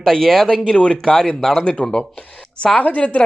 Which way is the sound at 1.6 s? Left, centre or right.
Left.